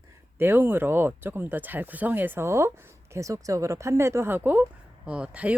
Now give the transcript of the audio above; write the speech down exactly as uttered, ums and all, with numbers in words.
내용으로 조금 더 잘 구성해서 계속적으로 판매도 하고 어, 다육.